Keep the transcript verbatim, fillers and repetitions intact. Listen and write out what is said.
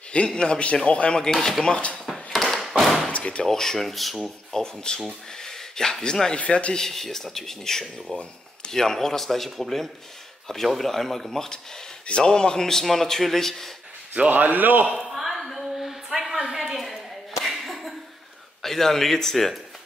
Hinten habe ich den auch einmal gängig gemacht. Jetzt geht der auch schön zu, auf und zu. Ja, wir sind eigentlich fertig. Hier ist natürlich nicht schön geworden. Hier haben wir auch das gleiche Problem. Habe ich auch wieder einmal gemacht. Sauber machen müssen wir natürlich. So, hallo! Hallo, zeig mal her den L L. Aydan, wie geht's dir?